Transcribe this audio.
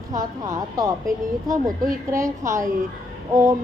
คาถาต่อไปนี้ถ้าหมูตุ้ยแกล้งใคร โอม